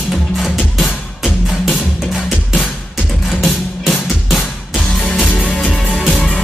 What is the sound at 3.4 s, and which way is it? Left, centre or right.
Music, centre.